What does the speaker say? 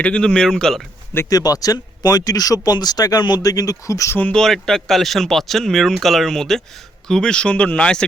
এটা কিন্তু maroon colour দেখতে পাচ্ছেন। 3550 টাকার মধ্যে কিন্তু খুব সুন্দর একটা কালেকশন পাচ্ছেন মেরুন কালারের মধ্যে, খুবই সুন্দর নাইস।